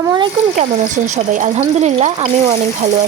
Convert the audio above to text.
আসসালামু আলাইকুম, কেমন আছেন সবাই? আলহামদুলিল্লাহ, আমিও অনেক ভালো।